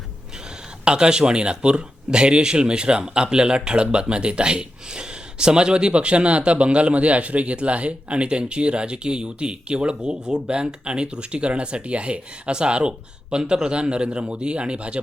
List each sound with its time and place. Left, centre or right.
0.9 s speech: right